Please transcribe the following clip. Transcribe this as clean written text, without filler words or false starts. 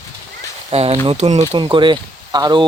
নতুন নতুন করে আরও।